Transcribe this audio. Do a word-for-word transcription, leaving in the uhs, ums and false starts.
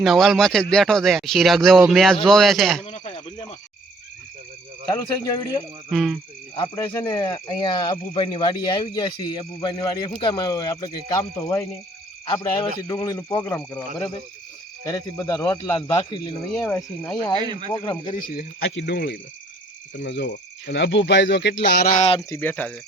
Hall માથે જ બેઠો છે. ચિરાગ જેવો મેચ જોવે છે. ચાલુ થઈ ગયો વિડીયો. હમ. આપણે છે ને અહીંયા અબુભાઈની વાડીએ આવી ગયા છીએ. અબુભાઈની વાડીએ શું કામ આવ્યો હોય? આપણે કઈ કામ તો હોય નહીં. આપણે આવ્યા છીએ ડુંગળીનો પ્રોગ્રામ કરવા, બરાબર? ઘરેથી બધા રોટલા ને ભાખરી લઈને અહીંયા આવ્યા છીએ ને અહીંયા આવીને પ્રોગ્રામ કરી છે આખી ડુંગળીનો. તમે જોવો, અને અબુભાઈ જો કેટલા આરામથી બેઠા છે.